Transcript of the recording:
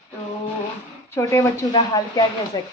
तो छोटे बच्चों का हाल क्या कह सकते।